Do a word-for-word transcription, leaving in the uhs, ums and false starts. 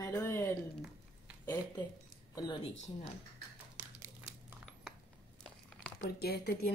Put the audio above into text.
Primero el este, el original. Porque este tiene